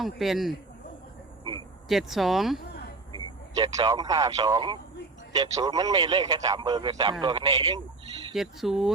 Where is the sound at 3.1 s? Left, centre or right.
Centre.